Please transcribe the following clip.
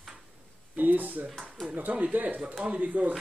is not only that, but only because